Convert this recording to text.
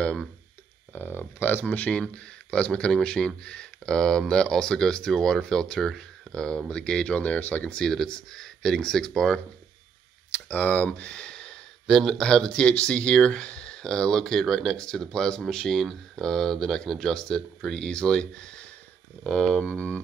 plasma machine, plasma cutting machine. That also goes through a water filter with a gauge on there, so I can see that it's hitting 6 bar. Then I have the THC here located right next to the plasma machine. Then I can adjust it pretty easily.